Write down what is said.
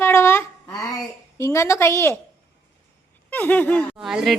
ಮಾಡವ ಹಿಂಗಂದು ಕೈ. ಆಲ್ರೆಡಿ.